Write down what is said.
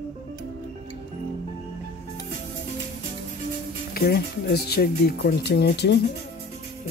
Okay, let's check the continuity.